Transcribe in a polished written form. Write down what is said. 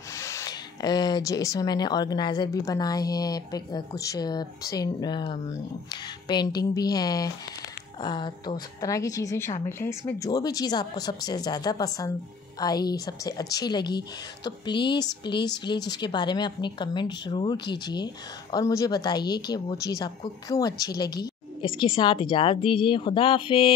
जो इसमें मैंने ऑर्गेनाइज़र भी बनाए हैं, कुछ पेंटिंग भी हैं, तो सब तरह की चीज़ें शामिल हैं इसमें। जो भी चीज़ आपको सबसे ज़्यादा पसंद आई, सबसे अच्छी लगी, तो please please please उसके बारे में अपनी कमेंट ज़रूर कीजिए और मुझे बताइए कि वो चीज़ आपको क्यों अच्छी लगी। इसके साथ इजाज़त दीजिए, खुदा हाफ़िज़।